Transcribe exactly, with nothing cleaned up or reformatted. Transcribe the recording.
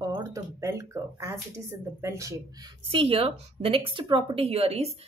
Or the bell curve, as it is in the bell shape. See here, the next property here is